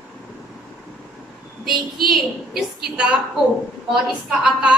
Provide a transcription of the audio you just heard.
देखिए इस किताब को और इसका आकार।